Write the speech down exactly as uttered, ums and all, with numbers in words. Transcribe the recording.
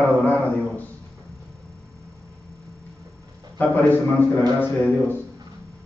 Adorar a Dios. Tal parece, hermanos, que la gracia de Dios.